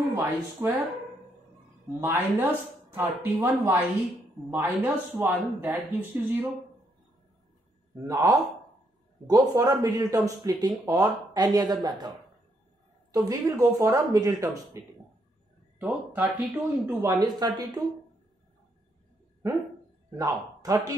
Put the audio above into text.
Y square minus 31y minus 1, that gives you 0. Now go for a middle term splitting or any other method. So we will go for a middle term splitting. So 32 into 1 is 32. Now 30.